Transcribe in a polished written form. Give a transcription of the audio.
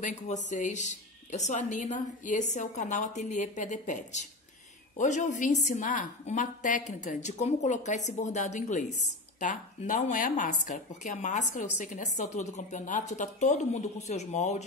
Bem com vocês? Eu sou a Nina e esse é o canal Ateliê Pé de Pet. Hoje eu vim ensinar uma técnica de como colocar esse bordado inglês, tá? Não é a máscara, porque a máscara eu sei que nessa altura do campeonato já tá todo mundo com seus moldes.